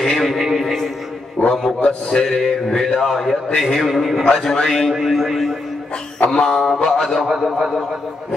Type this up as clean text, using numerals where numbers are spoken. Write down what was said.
ومقصر ولايتهم أجمعين. أما بعد۔